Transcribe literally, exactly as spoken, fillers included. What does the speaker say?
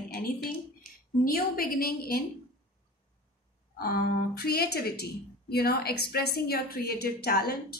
Anything. New beginning in uh, creativity, you know, expressing your creative talent.